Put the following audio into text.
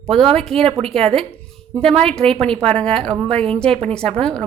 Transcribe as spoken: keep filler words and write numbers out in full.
பொதுவாகவே கீரை பிடிக்காது. இந்த மாதிரி ட்ரை பண்ணி பாருங்கள், ரொம்ப என்ஜாய் பண்ணி சாப்பிடுங்க.